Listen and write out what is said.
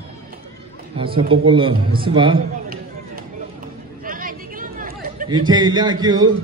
Asa bokolo süva. Itehi ile akeu.